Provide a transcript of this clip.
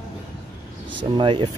Sa may.